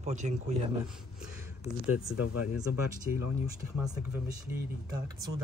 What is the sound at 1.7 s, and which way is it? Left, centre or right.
Speech, centre.